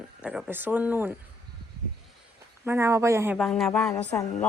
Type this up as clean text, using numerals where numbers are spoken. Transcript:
แล้วก็ไปโซนนู่น มะนาวว่าบ่อยากให้บังหน้าบ้านแล้วสั่น.